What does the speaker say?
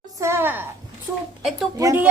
Sa soup. Ito pwede.